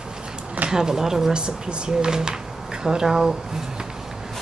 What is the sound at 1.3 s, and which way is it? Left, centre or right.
Speech, right.